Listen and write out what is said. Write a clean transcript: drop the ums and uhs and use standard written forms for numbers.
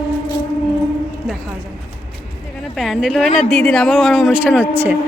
দেখা যাক। এখানে প্যান্ডেল হয় না, দিদির আমার অনুষ্ঠান হচ্ছে।